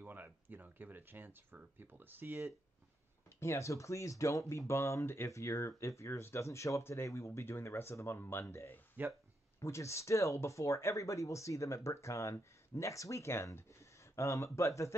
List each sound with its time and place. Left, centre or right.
0.0 s speech: right
3.3 s speech: left